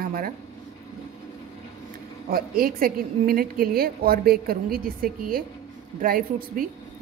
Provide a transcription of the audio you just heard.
हमारा। और 1 second minute के लिए और बेक करूँगी, जिससे कि ये ड्राई फ्रूट्स भी।